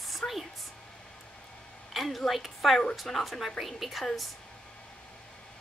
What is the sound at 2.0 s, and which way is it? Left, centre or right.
A woman's voice, centre.